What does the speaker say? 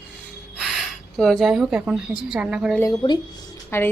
তো যাই হোক, এখন রান্নাঘরে লেগে পড়ি। আর এই।